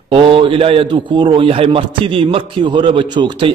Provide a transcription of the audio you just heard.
Oo Ilaahay hadduu kuu roon yahay martidii markii horeba joogtay.